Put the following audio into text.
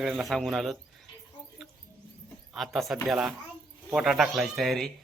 सगळ्यांना सांगून आलो. आता सध्याला पोटा टाकलायची तयारी.